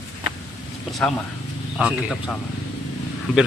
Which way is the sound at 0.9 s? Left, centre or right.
Centre.